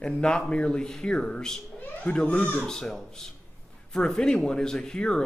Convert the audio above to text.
and not merely hearers who delude themselves. For if anyone is a hearer